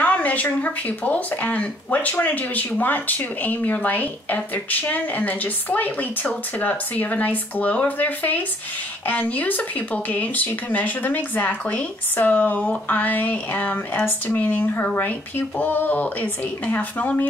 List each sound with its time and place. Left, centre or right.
0.0 s speech: left